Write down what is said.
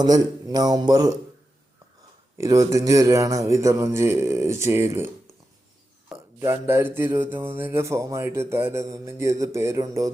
മുതൽ നവംബർ 25 വരെയാണ് വിതരണം ചെയ്യൽ. 2023-ന്റെ ഫോമായിട്ട് താരതമ്യം ചെയ്ത് പേരുണ്ടോ.